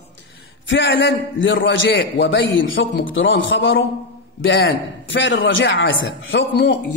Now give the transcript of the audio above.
فعلا للرجاء وبين حكم اقتران خبره بأن. فعل الرجاء عسى حكمه.